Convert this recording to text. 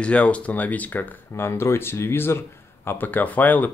Нельзя установить как на Android телевизор APK файлы.